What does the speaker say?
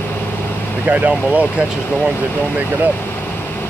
The guy down below catches the ones that don't make it up.